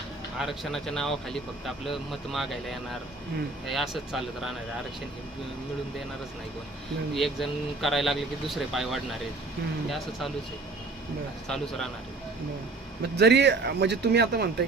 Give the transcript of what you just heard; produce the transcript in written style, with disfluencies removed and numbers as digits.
आरक्षणाच्या नावाखाली फक्त आपलं मत मागायला येणार, हे असंच चालत राहणार आहे. आरक्षण हे मिळून देणारच नाही कोण. एक जण करायला लागले की दुसरे पाय वाढणार आहेत. हे असं चालूच आहे, असं चालूच राहणार आहे. मग जरी म्हणजे तुम्ही आता म्हणताय.